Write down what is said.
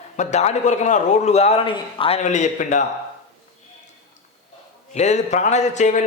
మరి దాని కొరకు ఏమైనా రోడ్లు కావాలని ఆయన వెళ్ళి చెప్పిండా? లేదా ప్రాణహిత చేవెళ్ళ?